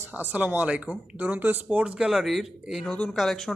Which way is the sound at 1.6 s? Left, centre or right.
Centre.